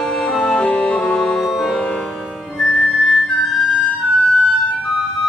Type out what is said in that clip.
(no speech)